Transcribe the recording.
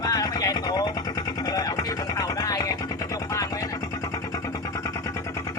ว่าแล้วมันใหญ่โตก็เลยเอาที่ของเขาได้ไงยกบ้านไว้นะ